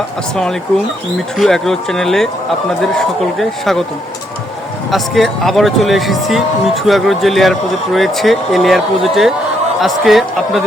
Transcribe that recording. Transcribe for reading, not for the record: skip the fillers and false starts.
আসসালামু আলাইকুম, মিঠু অ্যাগ্রো চ্যানেলে আপনাদের সকলকে স্বাগতম। আজকে আবারও চলে এসেছি মিঠু অ্যাগ্রোর যে লেয়ার প্রজেক্ট রয়েছে, এই লেয়ার প্রজেক্টে আজকে আপনাদের।